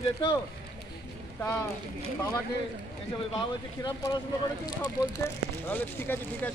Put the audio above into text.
যেত, তা বাবাকে এসে বাবা বলছে কিরম পড়াশোনা করেছো, সব বলছে। তাহলে ঠিক আছে ঠিক আছে।